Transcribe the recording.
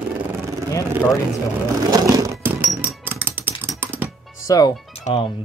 And Guardian's gonna win. So,